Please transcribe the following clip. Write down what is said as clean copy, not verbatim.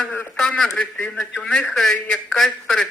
Стан агресивності, у них якась.